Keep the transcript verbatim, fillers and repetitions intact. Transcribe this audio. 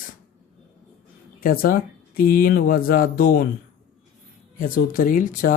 त्याचा तीन वजा दोन, याचं उत्तर येईल चार.